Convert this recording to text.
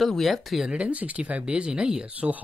We have 365 days in a year. So